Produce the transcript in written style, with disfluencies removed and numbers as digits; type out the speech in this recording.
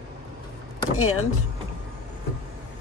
And